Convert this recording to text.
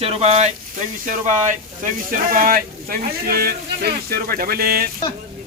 रुपये, 2600 रुपये, 2600 रुपये, 2600, 2600 रुपये डबल ए.